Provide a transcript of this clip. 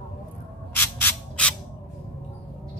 (no speech)